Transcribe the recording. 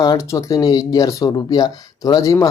800થી લઈને 1100 રૂપિયા. ધોરાજીમાં.